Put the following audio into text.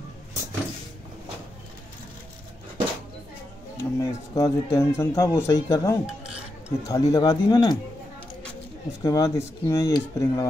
अब मैं इसका जो टेंशन था वो सही कर रहा हूँ। ये थाली लगा दी मैंने, उसके बाद इसकी मैं ये स्प्रिंग लगा।